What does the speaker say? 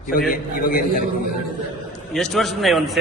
ಇವಾಗ ಏನು ಕಾರ್ಯಕ್ರಮ? ಎಷ್ಟು ವರ್ಷದಿಂದ ಈ ಒಂದು?